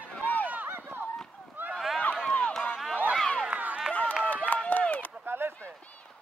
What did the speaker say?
Προκαλέστε.